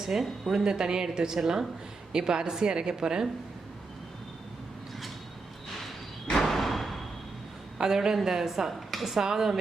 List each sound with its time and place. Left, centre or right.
0.0 s a woman's voice: centre
0.6 s a woman's voice: centre
6.3 s a sound: centre
7.8 s a woman's voice: centre
9.2 s a woman's voice: centre